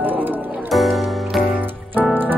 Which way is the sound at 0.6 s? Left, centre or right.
Centre.